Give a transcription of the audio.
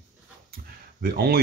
The only